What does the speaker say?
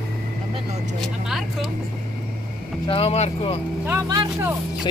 A me no, A Marco? Ciao Marco. Ciao Marco!